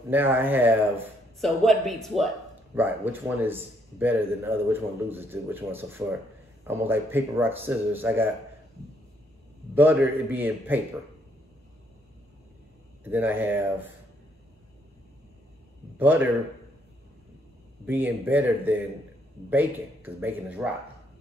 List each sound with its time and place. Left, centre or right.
0.1 s a man's voice: centre
9.8 s speech: centre
13.0 s a man's voice: centre
16.0 s speech: centre
17.8 s speech: centre